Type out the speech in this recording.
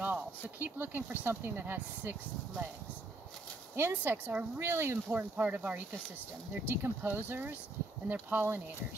All. So keep looking for something that has 6 legs. Insects are a really important part of our ecosystem. They're decomposers and they're pollinators.